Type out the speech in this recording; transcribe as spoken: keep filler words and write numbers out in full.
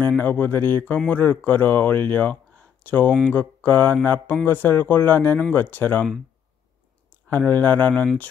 어부들이 그물을 끌어올려 좋은 것과 나쁜 것을 골라내는 것처럼 하늘나라는.